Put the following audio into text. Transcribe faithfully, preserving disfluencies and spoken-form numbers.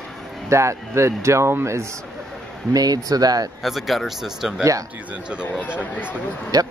That the dome is made so that... Has a gutter system that yeah. empties into the World Showcase Lagoon. Yep.